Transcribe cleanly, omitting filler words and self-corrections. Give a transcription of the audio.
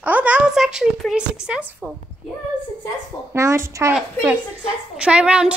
Oh, that was actually pretty successful. Yeah, that was successful. Now let's try it. Pretty successful. Try round.